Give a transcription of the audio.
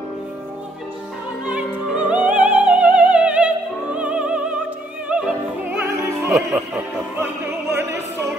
What shall I do without you? When is one is so.